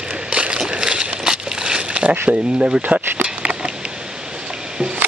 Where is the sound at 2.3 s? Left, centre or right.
Right.